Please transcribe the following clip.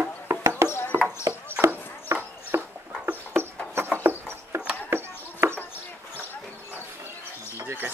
DJ कैसे।